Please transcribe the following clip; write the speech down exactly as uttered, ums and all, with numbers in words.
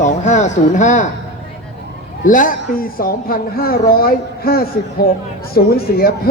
สองห้าศูนย์ห้า และปี สองพันห้าร้อยห้าสิบหก สูญเสีย